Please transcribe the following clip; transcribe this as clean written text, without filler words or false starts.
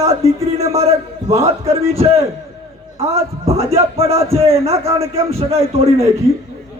આ દીકરીને મારે વાત કરવી છે. આ ભાજપ પડા છે, એના કારણે કેમ સગાઈ તોડી નાખી?